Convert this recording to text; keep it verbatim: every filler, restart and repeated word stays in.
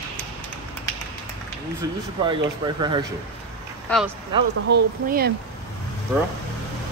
You should, you should probably go spray for her shit. That was that was the whole plan. For real?